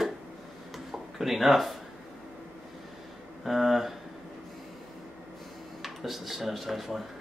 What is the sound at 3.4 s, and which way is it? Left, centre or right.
Speech, centre.